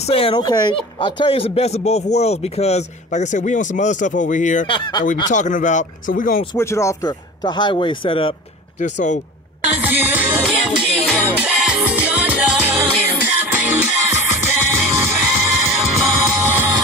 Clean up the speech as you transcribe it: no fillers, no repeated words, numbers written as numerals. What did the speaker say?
Saying, okay, I tell you it's the best of both worlds because, like I said, we own some other stuff over here that we be talking about. So we're going to switch it off to highway setup just so. You give me your best, your love is nothing less than incredible.